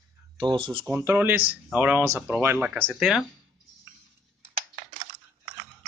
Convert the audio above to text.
Todos sus controles. Ahora vamos a probar la casetera.